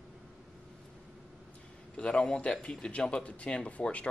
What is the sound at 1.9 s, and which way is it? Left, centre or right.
A man's voice, centre.